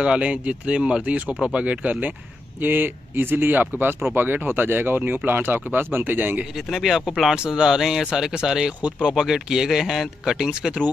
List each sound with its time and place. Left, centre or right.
0.0 s speech: centre
2.6 s speech: right
6.5 s speech: centre